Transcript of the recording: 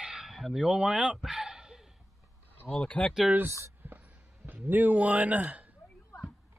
And the old one out. All the connectors. New one.